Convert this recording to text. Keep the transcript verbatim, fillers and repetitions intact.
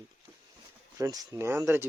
Friends, நேந்திரம்.